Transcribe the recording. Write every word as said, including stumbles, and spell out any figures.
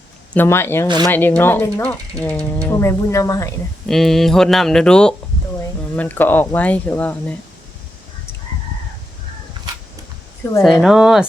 หน่อไม้หยังหน่อไม้เลี้ยงน้อง เลี้ยงเนาะ อืม ผู้แม่บุญเอามาให้นะ อืมรดน้ำดู โดย ๆมันก็ออกไวคือว่าเนี่ย คือว่า ใส่น้อ